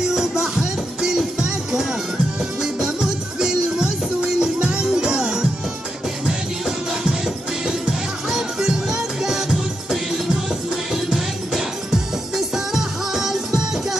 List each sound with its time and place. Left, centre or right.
0.0 s music: centre
8.3 s music: centre